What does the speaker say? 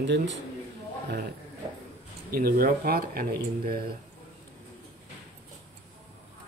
In the rear part and in the.